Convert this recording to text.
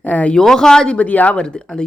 யோகாதிபதியாக வருது. அந்த